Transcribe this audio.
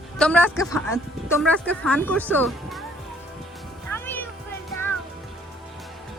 তোমরা আজকে ফান করছো?